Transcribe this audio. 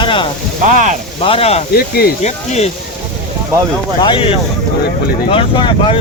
12, 12, 21, 21, 22, 22, 322.